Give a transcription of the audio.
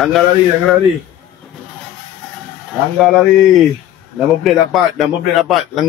Langgar lari, langgar lari. Langgar lari. Number plate dapat, number plate dapat.